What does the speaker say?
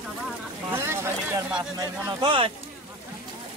মাছ না পাইলে কি আর মাছ নাই মনে হয়।